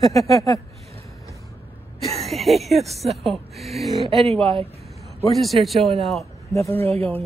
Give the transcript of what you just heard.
So, anyway, we're just here chilling out. Nothing really going